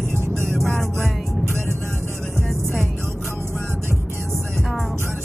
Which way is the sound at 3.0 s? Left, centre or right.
Right.